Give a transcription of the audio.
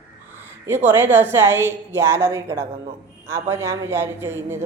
ഇത് കുറേ ദിവസമായി ഗ്യാലറി കിടക്കുന്നു. അപ്പോൾ ഞാൻ വിചാരിച്ചു ഇന്നിത്.